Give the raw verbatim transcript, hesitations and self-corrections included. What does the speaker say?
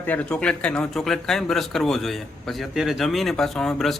અત્યારે ચોકલેટ ખાઈને, હવે ચોકલેટ ખાઈને બ્રશ કરવો જોઈએ. પછી અત્યારે જમીને પાછો હવે બ્રશ.